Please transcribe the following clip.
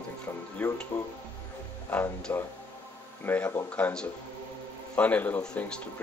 From YouTube, and may have all kinds of funny little things to bring.